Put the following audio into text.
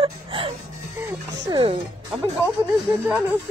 Shoot. I've been going for this shit down.